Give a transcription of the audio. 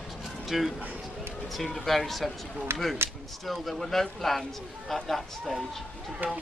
Do that. It seemed a very sensible move, and still there were no plans at that stage to build.